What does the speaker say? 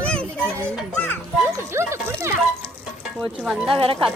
போச்சு, வந்தா வேற.